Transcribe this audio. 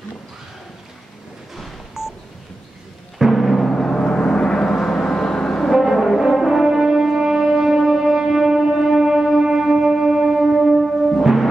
(no speech)